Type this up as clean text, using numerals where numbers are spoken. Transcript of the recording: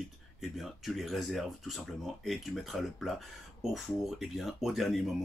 Eh bien, tu les réserves tout simplement et tu mettras le plat au four, eh bien, au dernier moment.